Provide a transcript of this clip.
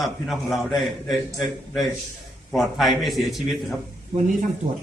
พี่น้องของเราได้ ปลอดภัยไม่เสียชีวิตครับ วันนี้ท่านตรวจ